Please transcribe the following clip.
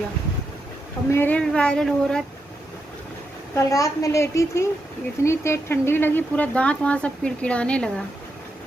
और मेरे भी वायरल हो रहा है। कल रात में लेटी थी, इतनी तेज ठंडी लगी, पूरा दांत वहाँ सब किड़किड़ाने लगा।